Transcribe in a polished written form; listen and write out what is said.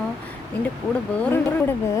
നിന്റെ കൂടെ വേറൊരു.